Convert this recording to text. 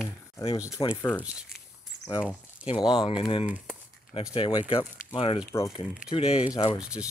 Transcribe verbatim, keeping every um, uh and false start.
I think it was the twenty-first. Well, came along, and then next day I wake up, monitor's broken. Two days I was just